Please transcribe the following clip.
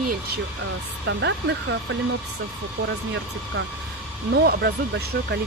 Мельче стандартных фаленопсисов по размеру цветка, но образуют большое количество.